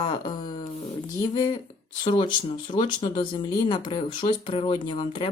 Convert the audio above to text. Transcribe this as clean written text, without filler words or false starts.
Діви, срочно, срочно до землі, щось природнє вам треба.